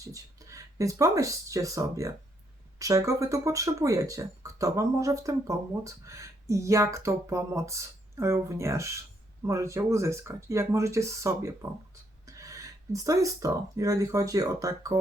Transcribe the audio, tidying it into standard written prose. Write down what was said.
Więc pomyślcie sobie, czego wy tu potrzebujecie, kto wam może w tym pomóc i jak tą pomoc również możecie uzyskać i jak możecie sobie pomóc. Więc to jest to, jeżeli chodzi o taką.